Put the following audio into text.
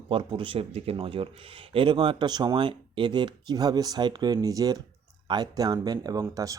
পরপুরুষের দিকে নজর। এরকম একটা সময় এদের কিভাবে সাইড করে নিজের আয়ত্তে আনবেন এবং তার।